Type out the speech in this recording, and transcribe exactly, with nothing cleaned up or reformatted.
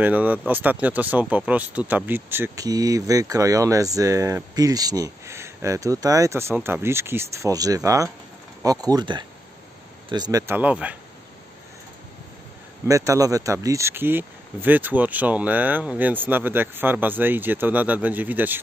No, no, ostatnio to są po prostu tabliczki wykrojone z pilśni. E, tutaj to są tabliczki z tworzywa. O kurde, to jest metalowe. Metalowe tabliczki wytłoczone, więc nawet jak farba zejdzie, to nadal będzie widać.